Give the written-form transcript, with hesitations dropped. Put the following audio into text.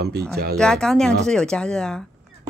关闭加热。对啊，刚刚那样就是有加热啊。